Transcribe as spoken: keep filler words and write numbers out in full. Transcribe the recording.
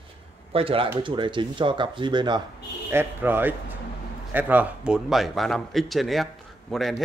Quay trở lại với chủ đề chính cho cặp gi bê en ét rờ ích ét rờ bốn bảy ba năm X trên F model.